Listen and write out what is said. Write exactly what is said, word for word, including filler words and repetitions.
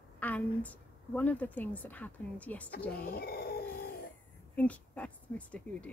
And one of the things that happened yesterday, thank you, that's Mister Hoodoo.